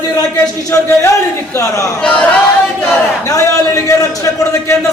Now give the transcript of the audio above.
ರಾಕೇಶ್ ಕಿಶೋರ್ಗೆ ಹೇಳಿ ಧಿಕ್ಕಾರ. ನ್ಯಾಯಾಲಯಗಳಿಗೆ ರಕ್ಷಣೆ ಕೊಡದ ಕೇಂದ್ರ.